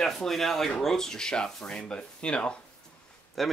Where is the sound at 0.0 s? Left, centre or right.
Centre.